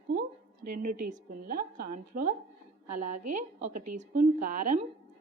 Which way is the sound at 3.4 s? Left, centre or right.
Right.